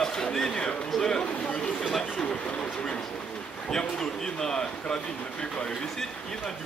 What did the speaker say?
Сцепление уже веду на дюру вымшу. Я буду и на карабине на крепаю висеть, и на